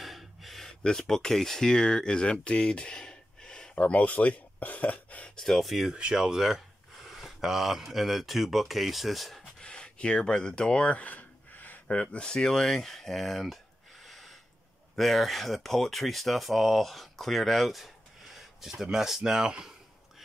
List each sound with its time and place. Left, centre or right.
0.0 s a sound: centre
0.8 s speech: centre
3.7 s speech: left
5.4 s speech: centre
5.9 s speech: centre
9.6 s a sound: centre; by 11.8 s left
11.9 s speech: left; by 13.6 s centre
14.0 s snort: centre
15.0 s speech: centre